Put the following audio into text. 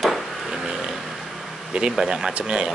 Ini jadi banyak macamnya ya.